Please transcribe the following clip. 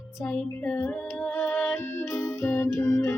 ใจเพลินเกินเอื้อม